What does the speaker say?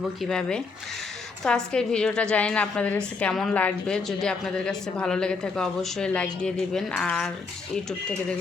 কিভাবে। তো আজকের ভিডিওটা জানি না আপনাদের কাছে কেমন লাগবে, যদি আপনাদের কাছে ভালো লেগে থাকে অবশ্যই লাইক দিয়ে দিবেন, আর ইউটিউব থেকে দেখলে।